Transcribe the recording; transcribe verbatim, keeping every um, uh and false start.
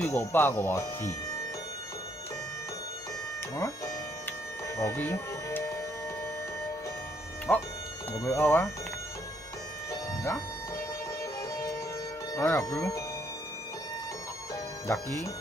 五百外支，啊，五支，好，五个后啊，啊，啊六支，六支。